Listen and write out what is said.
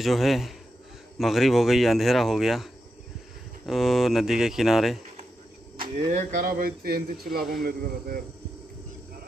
जो है मगरिब हो गई, अंधेरा हो गया नदी के किनारे। ఏ ఖరాబ్ అయితే ఏం తెచ్చి లాభం లేదు కదా.